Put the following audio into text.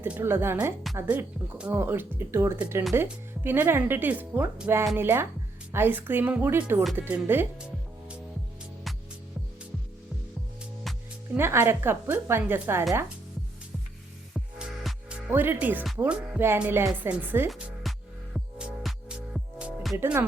എടുത്തിട്ടുള്ളതാണ്, അത് ഇട്ട് കൊടുത്തിട്ടുണ്ട്. പിന്നെ 2 ടീസ്പൂൺ വാനില ഐസ്ക്രീമും കൂടി ഇട്ട് കൊടുത്തിട്ടുണ്ട്. പിന്നെ 1/2 കപ്പ് പഞ്ചസാര, 1 teaspoon vanilla essence ഇട്ടിട്ട്.